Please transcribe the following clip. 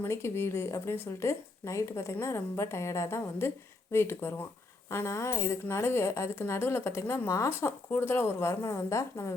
மணிக்கு வீடு அப்படின்னு சொல்லிட்டு நைட்டு பார்த்திங்கன்னா ரொம்ப டயர்டாக தான் வந்து வீட்டுக்கு வருவோம். ஆனால் அதுக்கு நடுவில் பார்த்திங்கன்னா மாதம் கூடுதலாக ஒரு வருமானம் வந்தால் நம்ம.